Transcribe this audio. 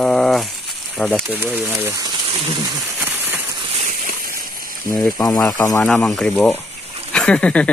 Rada subuh ieu mah ya. Milik mamal ka mana Mang Kribo.